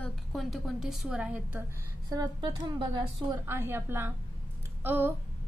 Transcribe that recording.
कोणते कोणते स्वर आहेत. तर सर्वात प्रथम बघा, स्वर आहे आपला अ.